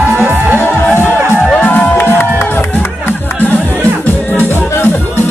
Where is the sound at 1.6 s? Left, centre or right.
Left.